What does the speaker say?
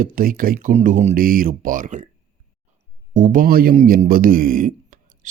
கை கொண்டு கொண்டே இருப்பார்கள். உபாயம் என்பது.